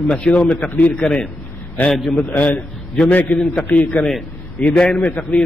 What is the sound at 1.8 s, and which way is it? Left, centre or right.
A man's voice, left.